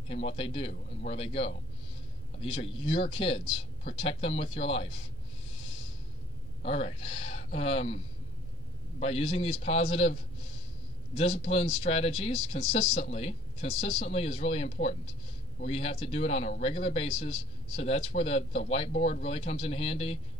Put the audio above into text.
And what they do and where they go. These are your kids. Protect them with your life. All right. By using these positive discipline strategies consistently is really important. We have to do it on a regular basis. So that's where the whiteboard really comes in handy.